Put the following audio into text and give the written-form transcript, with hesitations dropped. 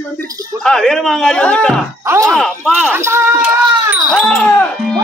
வீரமாங்காளி வந்துட்டா. அம்மா.